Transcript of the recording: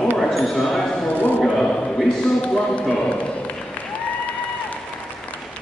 Floor exercise for Olga Luisa Blanco.